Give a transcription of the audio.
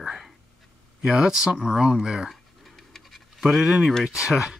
Yeah, that's something wrong there. But at any rate,